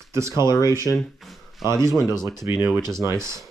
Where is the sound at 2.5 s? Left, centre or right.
Centre.